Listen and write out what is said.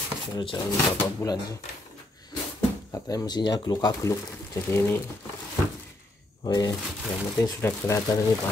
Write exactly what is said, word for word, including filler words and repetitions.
Sudah jalan berapa bulan sih? Katanya mesinnya gluk-gluk. Jadi ini, oh ya, yang penting sudah kelihatan ini.